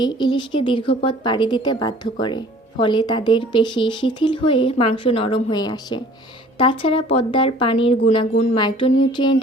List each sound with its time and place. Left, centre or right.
0.0 s a woman's voice: centre